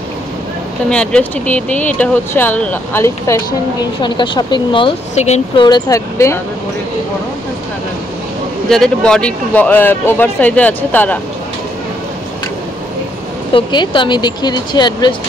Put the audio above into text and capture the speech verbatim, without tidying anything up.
তো আমি অ্যাড্রেসটি দিয়ে দিই। এটা হচ্ছে আল আলিফ fashion, green Sonika shopping mall, second ফ্লোরে থাকবে। যাদের বডি একটু ওভার সাইজে আছে তারা। ওকে, তো আমি দেখিয়ে দিচ্ছি অ্যাড্রেসটি।